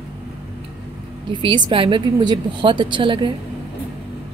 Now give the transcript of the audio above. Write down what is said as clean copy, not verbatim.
ये face primer भी मुझे बहुत अच्छा लग रहा है।